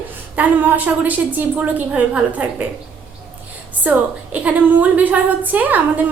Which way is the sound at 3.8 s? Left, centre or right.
Right.